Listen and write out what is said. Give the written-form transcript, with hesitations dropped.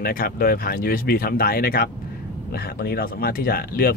นะครับ โดยผ่าน USB thumb drive นะครับ นะฮะตอนนี้เราสามารถที่จะเลือก